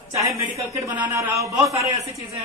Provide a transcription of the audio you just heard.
चाहे medical kit बनाना रहा हो, बहुत सारे ऐसी चीजें।